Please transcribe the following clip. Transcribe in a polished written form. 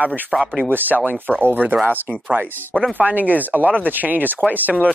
Average property was selling for over their asking price. What I'm finding is a lot of the change is quite similar.